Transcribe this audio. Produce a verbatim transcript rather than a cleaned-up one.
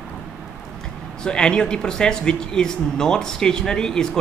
So any of the process which is not stationary is called.